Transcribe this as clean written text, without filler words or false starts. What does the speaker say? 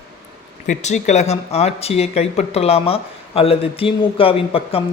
வெற்றி கழகம் ஆட்சியை கைப்பற்றலாமா அல்லது திமுகவின் பக்கம்?